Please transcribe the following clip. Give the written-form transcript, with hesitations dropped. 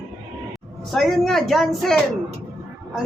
So ayun nga, Jansen. Ang